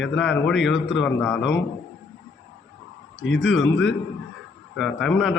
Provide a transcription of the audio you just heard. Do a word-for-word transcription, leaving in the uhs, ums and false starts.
எத்தனாயிரம் கோடி இழுத்துட்டு வந்தாலும் இது வந்து தமிழ்நாட்டை.